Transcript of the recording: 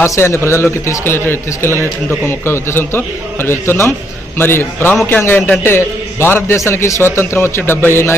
ఆశయాన్ని ప్రజల్లోకి తీసుకెళ్లనేటువంటి ఒక ముఖ్య ఉద్దేశంతో మరి వెళ్తున్నాం. మరి ప్రాముఖ్యంగా ఏంటంటే భారతదేశానికి స్వాతంత్రం వచ్చి 70